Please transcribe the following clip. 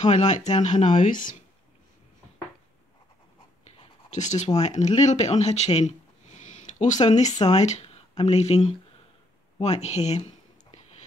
Highlight down her nose, just as white, and a little bit on her chin. Also on this side, I'm leaving white here.